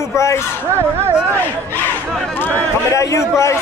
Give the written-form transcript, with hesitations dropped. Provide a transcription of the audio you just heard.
Bryce. Coming at you, Bryce.